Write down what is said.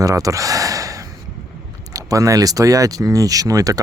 Генератор. Панелі стоять, ніч, ну і така.